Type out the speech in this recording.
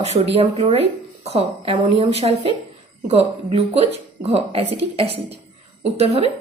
Sodium chloride, খ ammonium sulphate, গ glucose, ঘ অ্যাসিটিক অ্যাসিড। উত্তর হবে